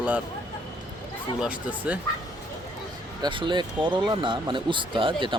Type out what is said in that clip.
করলার ফুল আসতেছে। এটা আসলে করলা না, মানে উস্তা, যেটা।